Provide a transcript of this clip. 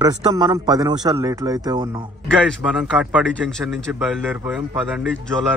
ప్రస్తుతం మనం 10 నిమిషాలు లేట్లో అయితే ఉన్నాం. గైస్ మనం కాట్పాడి జంక్షన్ నుంచి బయలుదేరిపోయాం. పదండి జోలార్.